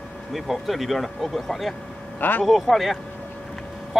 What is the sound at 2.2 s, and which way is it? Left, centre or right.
Speech, left.